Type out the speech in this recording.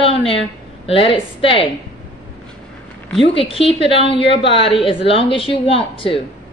On there, let it stay. You can keep it on your body as long as you want to.